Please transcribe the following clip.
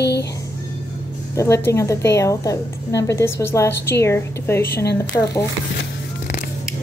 The lifting of the veil. That, remember, this was last year, devotion in the purple.